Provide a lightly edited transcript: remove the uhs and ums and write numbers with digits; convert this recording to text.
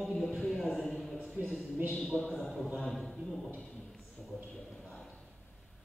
In your prayers and in your experiences, you mention God as a provider. You know what it means for God to be a provider.